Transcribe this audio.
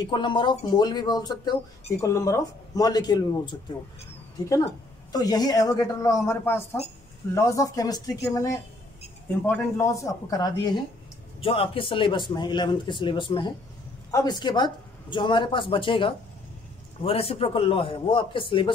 Equal number of mole भी बोल सकते हो, equal number of molecule भी बोल सकते हो, ठीक है ना। तो यही एवोगैड्रो लॉ हमारे पास था। Laws of chemistry के मैंने इंपॉर्टेंट लॉज आपको करा दिए हैं जो आपके सिलेबस में है, 11th के सिलेबस में है। अब इसके बाद जो हमारे पास बचेगा वो रेसिप्रोकल लॉ है, वो आपके सिलेबस।